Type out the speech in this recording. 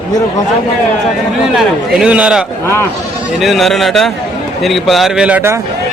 8.5, 8.5 అట. దీనికి 16,000 అట.